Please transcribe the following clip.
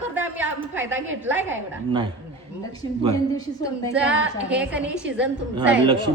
करता आम्ही फायदा घेतलाय का एवढा? नाही. लक्ष्मीपूजन दिवशी सोडताय. तुमचा हे कनी सीझन तुमचा आहे. लक्ष्मी.